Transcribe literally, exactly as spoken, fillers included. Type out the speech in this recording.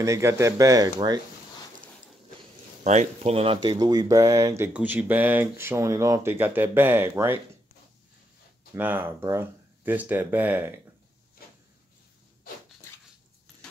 They got that bag, right? Right? Pulling out their Louis bag, their Gucci bag, showing it off. They got that bag, right? Nah, bruh. This that bag.